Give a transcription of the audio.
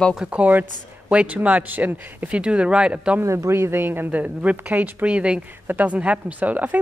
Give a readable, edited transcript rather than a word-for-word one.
Vocal cords way too much, and if you do the right abdominal breathing and the rib cage breathing, that doesn't happen. So I think.